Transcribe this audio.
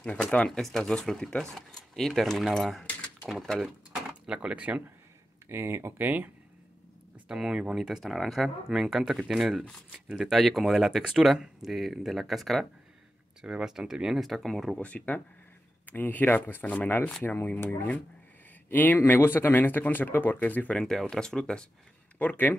Me faltaban estas dos frutitas y terminaba como tal la colección. Ok. Está muy bonita esta naranja. Me encanta que tiene el detalle como de la textura de la cáscara. Se ve bastante bien, está como rugosita. Y gira pues fenomenal, gira muy muy bien. Y me gusta también este concepto porque es diferente a otras frutas. Porque